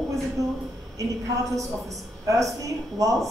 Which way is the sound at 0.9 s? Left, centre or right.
Right.